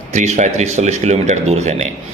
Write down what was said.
30, 35, 40 kilometre দূর কেনে?